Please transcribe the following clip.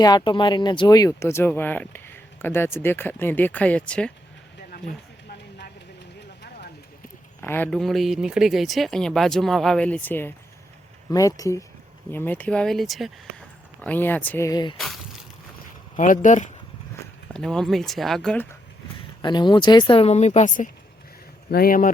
આટો મારીને જોયું તો જો કદાચ નહીં દેખાય જ છે. આ ડુંગળી નીકળી ગઈ છે. અહીંયા બાજુમાં વાવેલી છે મેથી, અહીંયા મેથી વાવેલી છે. અહીંયા છે હળદર અને મમ્મી છે આગળ અને હું જઈશ હવે મમ્મી પાસે. ને અહીંયા.